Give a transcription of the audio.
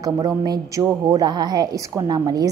कमरों में जो हो रहा है इसको ना मरीज़।